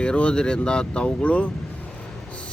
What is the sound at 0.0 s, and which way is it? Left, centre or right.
Speech, left.